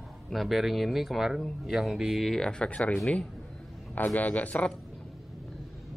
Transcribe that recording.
Nah, bearing ini kemarin yang di FXR ini agak-agak seret.